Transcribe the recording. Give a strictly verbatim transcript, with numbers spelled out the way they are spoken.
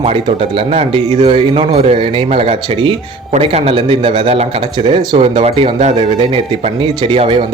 மாடி தோட்டத்துலேருந்து. அண்ட் இது இன்னொன்று ஒரு நெய் மிளகாய் செடி. கொடைக்கானல்லேருந்து இந்த விதையெல்லாம் கிடச்சிது. ஸோ இந்த வாட்டி வந்து அதை விதை நேர்த்தி பண்ணி செடியாகவே வந்து.